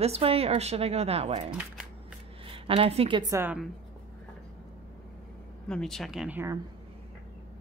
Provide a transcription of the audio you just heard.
This way or should I go that way? And I think it's, let me check in here.